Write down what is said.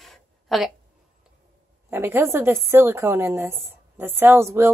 Okay. Now because of the silicone in this, the cells will